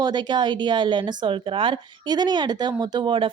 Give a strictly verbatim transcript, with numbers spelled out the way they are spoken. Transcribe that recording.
இப்போதைக்கு ஐடியா இல்லைன்னு சொல்கிறார். இதனை அடுத்து முத்துவோட.